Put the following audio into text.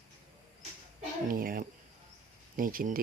นี่นะครับ นี่ชิ้นที่